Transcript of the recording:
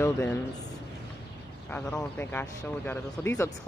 Buildings. Guys, I don't think I showed y'all those. So these are